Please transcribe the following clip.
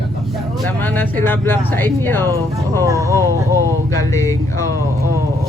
Lamang na si Lablab sa inyo. Oo, galing. Oo.